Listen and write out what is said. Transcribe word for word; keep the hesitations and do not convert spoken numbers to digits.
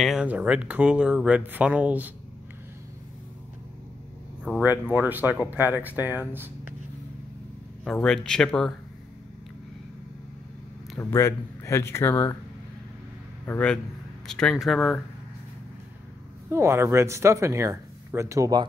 A red cooler, red funnels, a red motorcycle paddock stands, a red chipper, a red hedge trimmer, a red string trimmer. There's a lot of red stuff in here. Red toolbox.